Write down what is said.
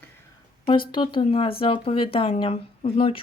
Ось тут у нас за оповіданням внучку.